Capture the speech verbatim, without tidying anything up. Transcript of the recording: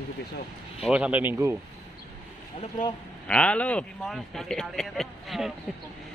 Minggu besok. Oh, sampai Minggu. Halo, Bro. Halo. Di mall kali-kali itu.